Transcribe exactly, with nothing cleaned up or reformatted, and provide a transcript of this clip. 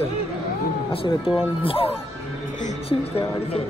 I should have thrown on the floor. She was there already.